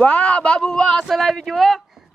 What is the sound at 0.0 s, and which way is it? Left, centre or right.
Speech, left.